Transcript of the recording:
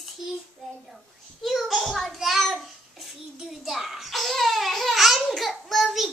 He's little. You fall down if you do that. I'm good.